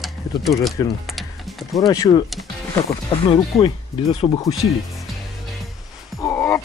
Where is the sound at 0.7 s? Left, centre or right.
Centre.